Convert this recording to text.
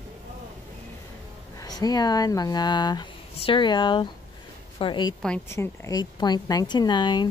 So yan, mga cereal for 8.99.